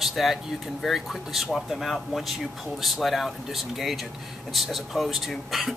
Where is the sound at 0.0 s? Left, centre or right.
Centre.